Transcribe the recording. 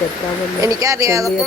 എനിക്കറിയാതെ.